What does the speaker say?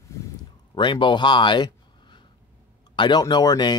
Rainbow High. I don't know her name.